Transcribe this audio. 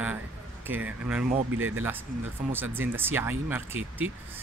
che è un aeromobile della famosa azienda SIAI Marchetti.